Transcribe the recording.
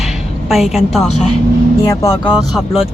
ไปกันต่อค่ะ เฮียปอก็ขับรถ